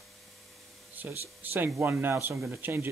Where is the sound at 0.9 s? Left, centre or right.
Right.